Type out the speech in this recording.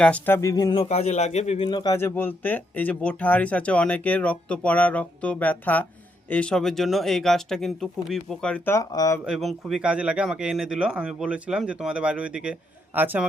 গাছটা বিভিন্ন কাজে লাগে। বিভিন্ন কাজে বলতে এই যে বোঠা হারিস আছে, অনেকের রক্ত পড়া, রক্ত ব্যথা, এইসবের জন্য এই গাছটা কিন্তু খুবই উপকারিতা এবং খুবই কাজে লাগে। আমাকে এনে দিল, আমি বলেছিলাম যে তোমাদের বাড়ির ওইদিকে আছে।